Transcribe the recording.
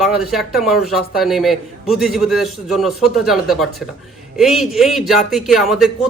বাংলাদেশে একটা মানুষ রাস্তায় নেমে বুদ্ধিজীবীদের জন্য শ্রদ্ধা জানাতে পারছে না। এই জাতিকে আমাদের।